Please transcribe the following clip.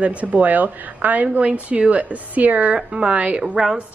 Them to boil. I'm going to sear my round steak.